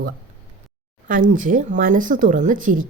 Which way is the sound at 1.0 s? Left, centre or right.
Right.